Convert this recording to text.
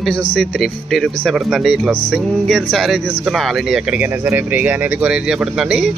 Piece వచ్చి 350 rupees పడుతుందండి. ఇట్లా సింగిల్ శారీ తీసుకున్న ఆల్ ఇండియా ఎక్కడికైనా సరే ఫ్రీగా అనేది కొరియర్ చేయబడుతుందండి.